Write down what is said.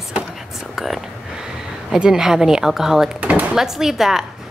Oh my God, so good. I didn't have any alcoholic. Let's leave that.